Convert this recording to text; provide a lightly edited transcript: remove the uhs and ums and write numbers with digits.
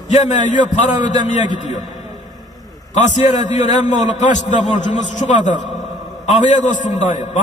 Yemeği yiyor, para ödemeye gidiyor. Kasiyere diyor emmoğlu kaç lira borcumuz? Şu kadar. Afiyet olsun dayı.